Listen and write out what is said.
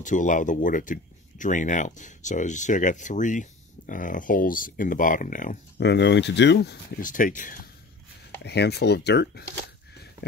To allow the water to drain out. So as you see, I got three holes in the bottom now. What I'm going to do is take a handful of dirt.